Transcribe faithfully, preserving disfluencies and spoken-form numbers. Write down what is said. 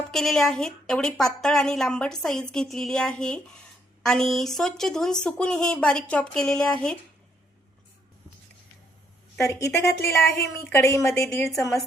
केलेले आहेत. एवढी पातळ आणि लांबट साईज घेतलेली आहे आणि स्वच्छ धुवून सुकून हे बारीक चॉप केलेले आहेत. तर इथं घातलेला आहे मी कढईमध्ये दीड चमच.